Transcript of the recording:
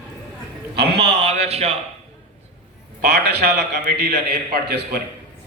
అమ్మ ఆదర్శ పాఠశాల కమిటీలను ఏర్పాటు చేసుకొని.